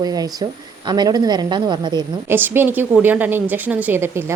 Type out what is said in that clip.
പോയി കഴിച്ചു. അമ്മേനോടൊന്ന് വരണ്ടെന്ന് പറഞ്ഞതായിരുന്നു. HB എനിക്ക് കൂടിയോണ്ട് തന്നെ ഇഞ്ചക്ഷൻ ഒന്നും ചെയ്തിട്ടില്ല.